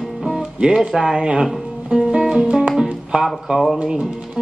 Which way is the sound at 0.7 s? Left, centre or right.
Centre.